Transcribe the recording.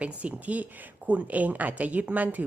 เป็นสิ่งที่คุณเองอาจจะยึดมั่นถือ